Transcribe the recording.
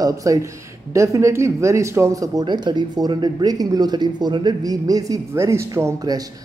Upside definitely very strong support at 13,400. Breaking below 13,400, we may see very strong crash.